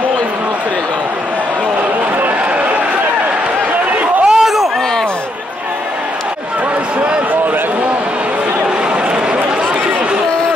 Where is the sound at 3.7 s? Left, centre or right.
Right.